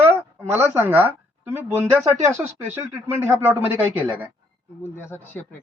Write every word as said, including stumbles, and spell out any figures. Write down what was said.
मला सांगा, तुम्ही बुंद्यासाठी असं स्पेशल ट्रीटमेंट ह्या प्लॉटमध्ये काही केलं काय? बुंद्यासाठी सेपरेट.